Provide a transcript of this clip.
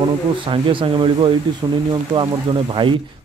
ଆପଣଙ୍କୁ ସାଙ୍ଗେ ସାଙ୍ଗେ ମିଳିବ। ଏଇଠି ଶୁଣି ନିଅନ୍ତୁ, ଆମର ଜଣେ ଭାଇ।